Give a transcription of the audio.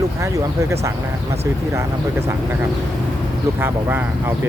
ลูกค้าอยู่อำเภอกระสังนะฮะมาซื้อที่ร้านอำเภอกระสังนะครับ ลูกค้าบอกว่าเอาเป็น